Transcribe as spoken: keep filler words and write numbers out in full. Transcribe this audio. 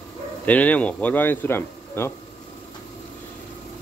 Tenemos Volkswagen Touran, ¿no?